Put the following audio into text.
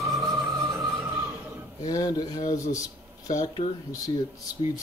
And it has a factor. You see it speeds